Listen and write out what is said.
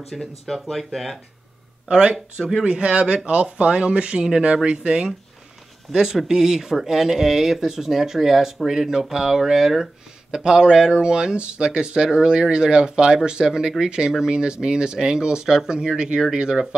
In it and stuff like that. All right, so here we have it, all final machined and everything. This would be for NA if this was naturally aspirated, no power adder. The power adder ones, like I said earlier, either have a 5 or 7 degree chamber, meaning this angle will start from here to here to either a